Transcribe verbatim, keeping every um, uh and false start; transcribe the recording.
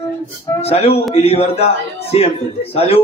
Salud y libertad siempre. Salud.